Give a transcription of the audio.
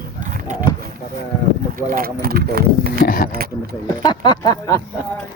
Para magwala ka man dito, walang makakapon na sa iyo.